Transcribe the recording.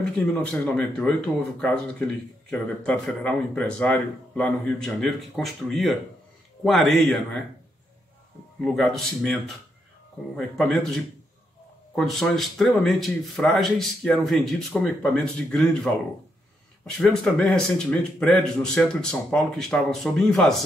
Lembro que em 1998 houve o caso daquele que era deputado federal, um empresário lá no Rio de Janeiro, que construía com areia, não é? No lugar do cimento, com equipamentos de condições extremamente frágeis que eram vendidos como equipamentos de grande valor. Nós tivemos também recentemente prédios no centro de São Paulo que estavam sob invasão.